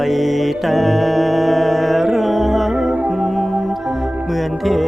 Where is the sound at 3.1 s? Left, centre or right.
Centre.